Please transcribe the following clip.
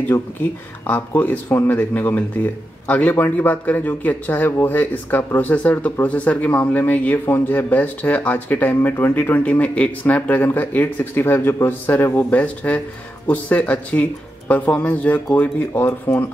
जो कि आपको इस फ़ोन में देखने को मिलती है। अगले पॉइंट की बात करें जो कि अच्छा है वो है इसका प्रोसेसर। तो प्रोसेसर के मामले में ये फ़ोन जो है बेस्ट है आज के टाइम में। 2020 में स्नैपड्रैगन का 865 जो प्रोसेसर है वो बेस्ट है, उससे अच्छी परफॉर्मेंस जो है कोई भी और फ़ोन।